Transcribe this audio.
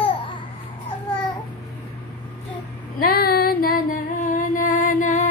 Na na na na na.